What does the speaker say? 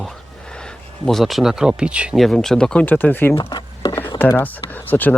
Bo zaczyna kropić. Nie wiem, czy dokończę ten film. Teraz zaczyna.